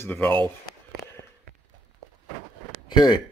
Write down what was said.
The valve. Okay.